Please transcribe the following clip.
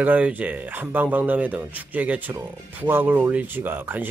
가요제, 한방박람회 등 축제 개최로 풍악을 올릴지가 관심.